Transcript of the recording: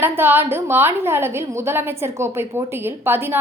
கடந்த ஆண்டு மாநில அளவில் முதலமைச்சர் கோப்பை போட்டியில் 14.